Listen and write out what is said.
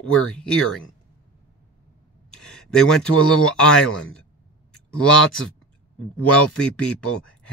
We're hearing. They went to a little island. Lots of wealthy people.